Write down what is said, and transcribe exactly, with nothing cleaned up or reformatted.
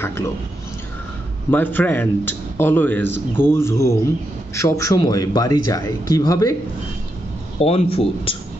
থাকলো। My friend always goes home, সবসময় বাড়ি যায়। কিভাবে? On foot.